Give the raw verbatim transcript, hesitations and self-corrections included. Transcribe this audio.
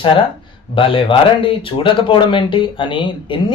చూసారా, భలే వారండి, చూడకపోవడం ఏంటి అని ఎన్ని.